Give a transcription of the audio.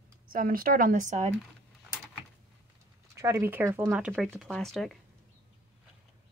So I'm going to start on this side. Try to be careful not to break the plastic.